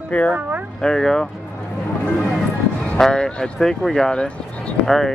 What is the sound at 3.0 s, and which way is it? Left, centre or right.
Speech, centre.